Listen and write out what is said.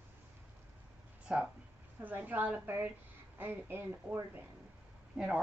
So. Because I draw a bird and an organ. In